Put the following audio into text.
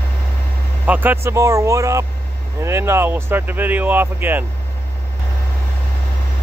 I'll cut some more wood up and then we'll start the video off again.